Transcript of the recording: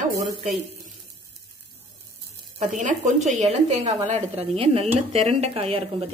ஒரு கை பார்த்தீங்கன்னா கொஞ்சம் இளம் தேங்காவெல்லாம் எடுத்துறாதீங்க, நல்ல திரண்ட காயாக இருக்கும்.